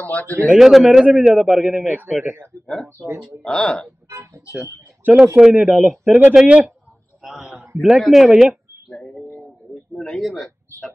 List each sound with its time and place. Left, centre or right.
0.0 s speech: left
0.6 s a man's voice: centre
1.9 s speech: right
2.6 s a man's voice: centre
4.1 s speech: right
5.1 s speech: centre
7.2 s a man's voice: centre
8.9 s bird: centre
9.9 s a man's voice: centre